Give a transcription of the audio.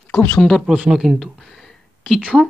খুব সুন্দর প্রশ্ন কিন্তু। কিছু।